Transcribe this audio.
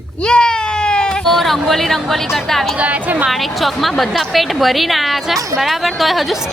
યે, તો રંગોલી રંગોલી કરતા આવી ગયા છે માણેક ચોકમાં. બધા પેટ ભરીને આવ્યા છે, બરાબર? તો હજુ.